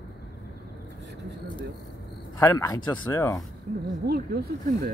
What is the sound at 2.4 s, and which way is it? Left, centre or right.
Speech, centre.